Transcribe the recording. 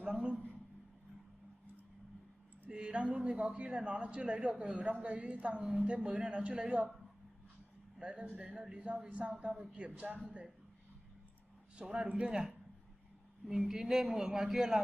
Đang null. Thì đang null thì có khi là nó chưa lấy được ở trong cái thằng thêm mới này, nó chưa lấy được. Đấy là lý do vì sao ta phải kiểm tra như thế. Số này đúng chưa nhỉ? Mình cái name ở ngoài kia là.